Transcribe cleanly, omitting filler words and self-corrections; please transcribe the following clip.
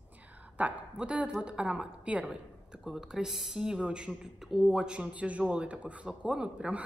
Так, вот этот вот аромат, первый. Такой вот красивый, очень, очень тяжелый такой флакон, вот прям.